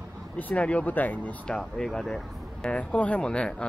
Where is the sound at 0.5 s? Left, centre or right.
Centre.